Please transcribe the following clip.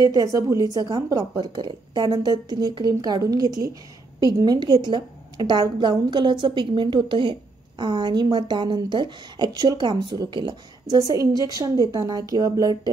ते त्याचं भुलीचं काम प्रॉपर करेल. त्यानंतर तिने क्रीम काढून घेतली, पिगमेंट घेतलं, डार्क ब्राऊन कलरचं पिगमेंट होतं हे. आणि मग त्यानंतर ॲक्च्युअल काम सुरू केलं. जसं इंजेक्शन देताना किंवा ब्लड.